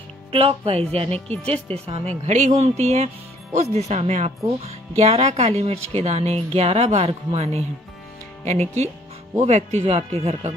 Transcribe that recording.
Clockwise यानी कि जिस दिशा में घड़ी घूमती है उस दिशा में आपको 11 काली मिर्च के दाने 11 बार घुमाने हैं। यानी कि वो व्यक्ति जो आपके घर का